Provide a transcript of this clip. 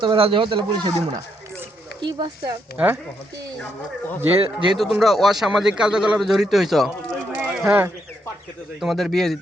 তবে রাজি হও তাহলে পুলিশে দিব না। কি প্রস্তাব? হ্যাঁ, যেহেতু তোমরা অসামাজিক কার্যকলাপে জড়িত হয়েছ, হ্যাঁ, তোমাদের বিয়ে।